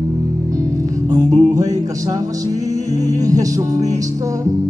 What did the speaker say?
Ang buhay kasama si Hesu Kristo.